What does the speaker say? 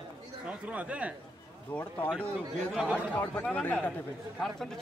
సంవత్సరం అదే దూడ తాడు గేదె తాడు పట్టుకున్నాడు. కడుతుంటే.